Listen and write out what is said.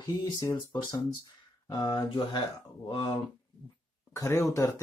ही sales persons जो है खरे उतरते।